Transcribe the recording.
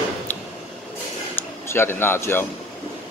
加点辣椒。